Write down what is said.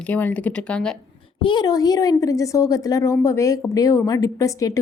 வாழ்ந்துக்கிட்டு இருக்காங்க. Hero heroine பிரிஞ்ச சோகத்தில் ரொம்பவே அப்படியே ஒரு மாதிரி டிப்ரெஸ் ஸ்டேட்டுக்கு.